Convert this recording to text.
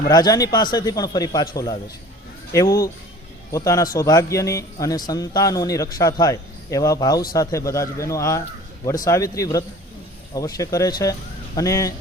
રાજાની પાસેથી પણ ફરી પાછો લાવે છે. એવું પોતાના સૌભાગ્યની અને સંતાનોની રક્ષા થાય એવા ભાવ સાથે બધા જ બહેનો આ વડસાવિત્રી વ્રત અવશ્ય કરે છે. અને